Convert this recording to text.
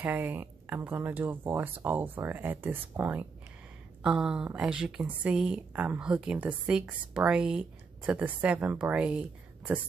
Okay, I'm gonna do a voiceover at this point. As you can see, I'm hooking the 6 braid to the 7 braid to